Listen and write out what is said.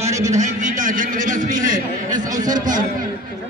हमारे विधायक जी का जन्म दिवस भी है। इस अवसर पर।